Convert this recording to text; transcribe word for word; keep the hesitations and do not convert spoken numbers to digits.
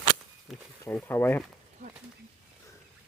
ของเขาไว้ครับ